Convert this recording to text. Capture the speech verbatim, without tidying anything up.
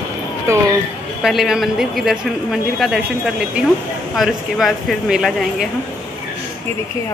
तो पहले मैं मंदिर की दर्शन मंदिर का दर्शन कर लेती हूँ और उसके बाद फिर मेला जाएंगे हम। ये देखिए।